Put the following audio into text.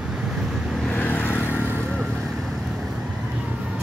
(no speech)